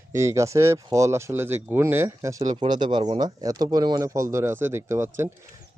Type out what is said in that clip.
এই গাছে ফল আসলে যে গুণে আসলে পোড়াতে পারবো না, এত পরিমাণে ফল ধরে আছে দেখতে পাচ্ছেন।